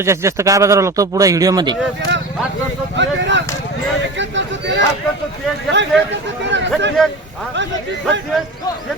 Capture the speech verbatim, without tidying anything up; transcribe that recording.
जास्तीत जास्त काय बाजार लागतो पुढे व्हिडिओमध्ये.